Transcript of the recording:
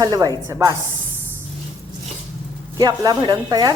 हलवायचं बास, की आपला भडंग तयार.